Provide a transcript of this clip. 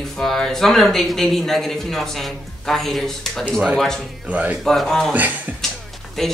Fire. Some of them, they be negative, you know what I'm saying? Got haters, but they still watch me. Right. But they